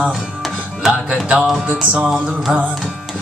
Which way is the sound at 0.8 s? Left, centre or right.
Centre.